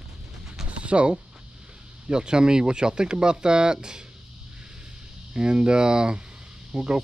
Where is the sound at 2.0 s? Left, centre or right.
Right.